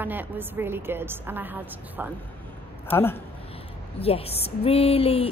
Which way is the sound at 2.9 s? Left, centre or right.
Centre.